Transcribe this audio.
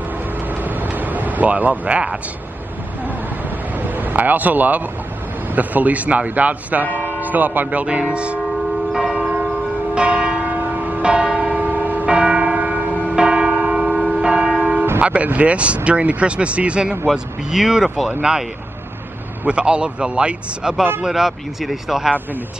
Well, I love that. I also love the Feliz Navidad stuff still up on buildings. I bet this during the Christmas season was beautiful at night with all of the lights above lit up. You can see they still have the